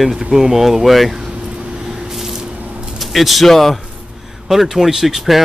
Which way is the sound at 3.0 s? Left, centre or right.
Centre.